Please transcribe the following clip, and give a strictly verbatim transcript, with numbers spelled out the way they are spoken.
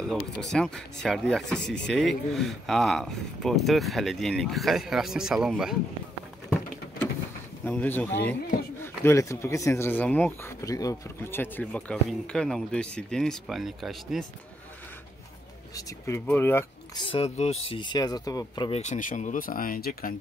Гуфтосян C R D яксаду си се, портер, холодильник. Хай, рафтем салон ба. Намудои зоҳирӣ, ду электропакет, центрозамок, переключатели боковинка, намудои сидений, спальникаш нест. Щиток прибор яксаду си се ҳазор та пробегша нишон додааст. Инҷа.